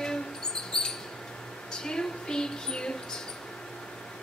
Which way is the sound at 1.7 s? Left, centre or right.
Centre.